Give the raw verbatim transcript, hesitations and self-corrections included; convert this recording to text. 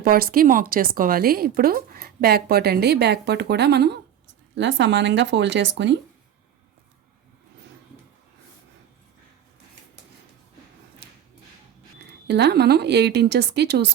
పార్ట్స్కి mark చేసుకోవాలి. ఇప్పుడు back part అండి. బ్యాక్ పార్ట్ కూడా మనం ఇలా సమానంగా ఫోల్డ్ చేసుకుని ఇలా మనం ఎయిట్ ఇంచెస్కి చూసు.